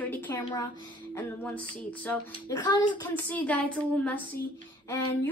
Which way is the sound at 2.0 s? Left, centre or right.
Centre.